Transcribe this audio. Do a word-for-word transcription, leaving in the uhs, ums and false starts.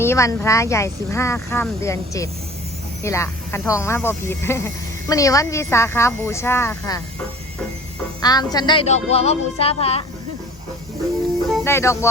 นี้วันพระใหญ่ สิบห้าค่ำเดือนเจ็ด นี่ละคันทองมาบ่ผิด มันนี้วันวิสาขาบูชาค่ะ อามฉันได้ดอกบัวมาบูชาพระ ได้ดอกบัว